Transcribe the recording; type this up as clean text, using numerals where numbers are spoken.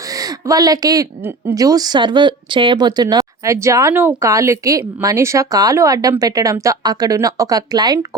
వాళ్ళకి juice serve చేయబోతున్న జాను కాలుకి మనీష కాలు అడ్డం పెట్టడంతో అక్కడున్న ఒక క్లయింట్.